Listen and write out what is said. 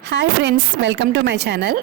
Hi friends, welcome to my channel.